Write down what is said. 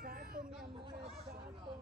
Chato, mi amor, chato.